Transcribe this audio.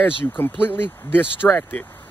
Has you completely distracted.